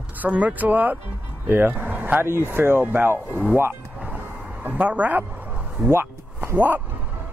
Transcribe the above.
From Mix-a-Lot. Yeah. How do you feel about WAP? About rap? WAP. WAP?